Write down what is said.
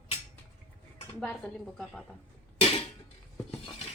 बारकं लिंबू काप आता.